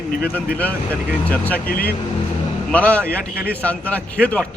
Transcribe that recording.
निवेदन दिलं, त्या ठिकाणी चर्चा केली. मला या ठिकाणी सांगताना खेद वाटतो.